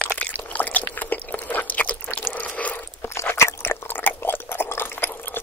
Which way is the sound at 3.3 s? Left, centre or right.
Left.